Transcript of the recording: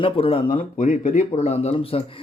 பொருளாக இருந்தாலும் பெரிய பெரிய பொருளாக இருந்தாலும்.